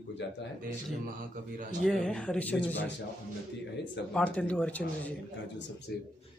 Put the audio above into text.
को जाता है। देश के महाकवि, ये है हरिश्चंद्र जी, भाषा उन्नति है सब भारतेंदु हरिश्चंद्र जी। इनका जो सबसे।